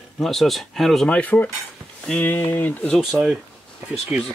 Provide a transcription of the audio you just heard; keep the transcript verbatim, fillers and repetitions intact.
Right, so those handles are made for it, and there's also, if you excuse the